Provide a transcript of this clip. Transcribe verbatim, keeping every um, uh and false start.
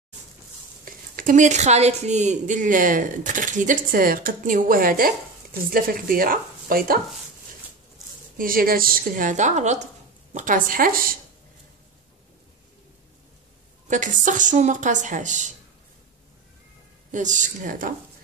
كمية الخليط اللي ديال الدقيق اللي درت قدني هو هذاك الزلافه الكبيرة بيضة، يجي على هذا الشكل هذا رطب ما قاصحاش، كتلصقش وما قاصحاش، بهذا الشكل هذا.